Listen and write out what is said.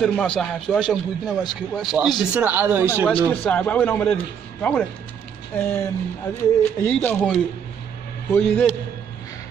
Ma saaxiib, su-aashaan ku weydiinaya waa iska easy. Waa aftirsana caadi waa ii sheegno. Waa iska saaxiib, wax weyn aan umaleynay. Waxaan ku leeyahay, ayeydaa hooyo hooyadeed.